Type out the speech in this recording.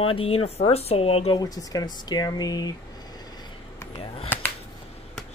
On the Universal logo, which is gonna scare me. Yeah.